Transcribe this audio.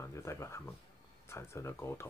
就代表他们产生了沟通。